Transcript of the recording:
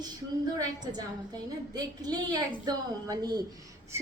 সুন্দর একটা জামা, তাই না? দেখলেই একদম মানে।